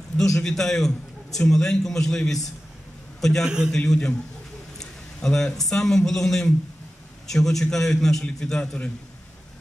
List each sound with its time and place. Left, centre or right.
0.2 s a man's voice: centre
3.4 s a man's voice: centre
3.7 s a man's voice: centre